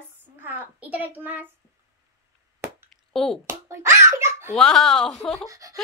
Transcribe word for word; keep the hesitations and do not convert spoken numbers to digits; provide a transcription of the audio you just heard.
好、いただきます。 Oh. Wow.